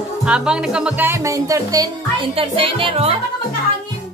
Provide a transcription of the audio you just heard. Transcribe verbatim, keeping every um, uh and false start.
Habang nagkamakain, may entertain, entertainer, oh.